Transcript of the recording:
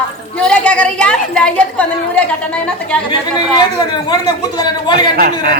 இவரே கேக்குற, ஏன் வந்த, எதுக்கு வந்த? இவரே கேட்டா நான் என்னத்த கேக்குறேன்? நீ ஏதுக்கு வந்து? உடனே கூத்து கல்யாணம் ஓலி கட்டி.